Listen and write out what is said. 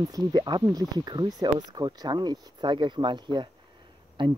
Liebe abendliche Grüße aus Koh Chang. Ich zeige euch mal hier ein